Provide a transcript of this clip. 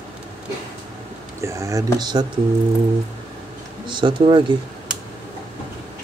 Jadi satu. Satu lagi.